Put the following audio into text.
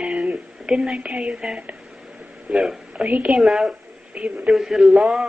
And didn't I tell you that? No. Well, he came out, there was a long